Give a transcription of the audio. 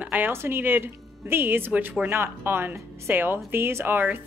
I also needed these, which were not on sale. These are